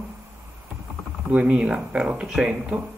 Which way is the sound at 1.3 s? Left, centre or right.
Centre.